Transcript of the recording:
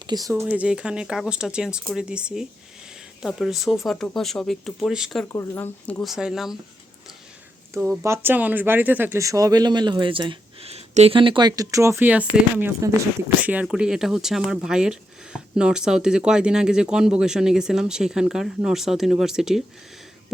কিছু এই যে এখানে কাগজটা চেঞ্জ করে দিছি, তারপরে সোফা টোফা সব একটু পরিষ্কার করলাম, গুছাইলাম। তো বাচ্চা মানুষ বাড়িতে থাকলে সব এলোমেলো হয়ে যায়। তো এখানে কয়েকটা ট্রফি আছে, আমি আপনাদের সাথে একটু শেয়ার করি। এটা হচ্ছে আমার ভাইয়ের নর্থ সাউথে যে কয়েকদিন আগে যে কনভোকেশনে গেছিলাম সেইখানকার নর্থ সাউথ ইউনিভার্সিটির।